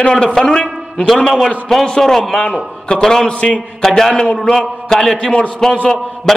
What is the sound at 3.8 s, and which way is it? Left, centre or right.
A man's voice, centre.